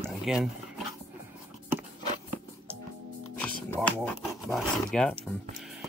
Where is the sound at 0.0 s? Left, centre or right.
Centre.